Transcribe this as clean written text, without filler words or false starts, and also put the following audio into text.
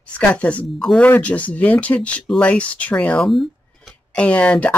It's got this gorgeous vintage lace trim, and